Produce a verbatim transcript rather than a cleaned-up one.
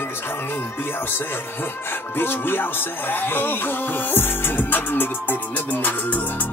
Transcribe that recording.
Niggas don't even be outside, huh? Bitch, we outside, huh? Huh. And another nigga bitty, another nigga hood.